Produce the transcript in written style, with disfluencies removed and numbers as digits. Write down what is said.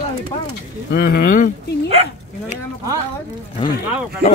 Está